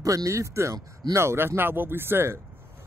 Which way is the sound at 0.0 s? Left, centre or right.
Right.